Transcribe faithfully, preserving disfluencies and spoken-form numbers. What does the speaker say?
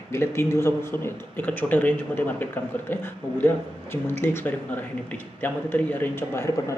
गेल्या तीन दिवसापासून एका छोट्या रेंजमध्ये मार्केट काम करत आहे. मग उद्या जी मंथली एक्सपायरी होणार आहे निफ्टीची, त्यामध्ये तरी या रेंजच्या बाहेर पडणार.